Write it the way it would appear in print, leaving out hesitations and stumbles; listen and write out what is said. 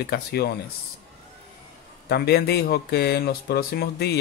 Aplicaciones. También dijo que en los próximos días.